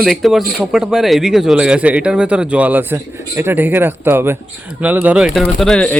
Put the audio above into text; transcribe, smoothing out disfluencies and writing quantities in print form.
দেখতে পাচ্ছি সবকটা পায়রা এদিকে চলে গেছে, এটার ভেতরে জল আছে, এটা ঢেকে রাখতে হবে, নাহলে ধরো এটার ভেতরে।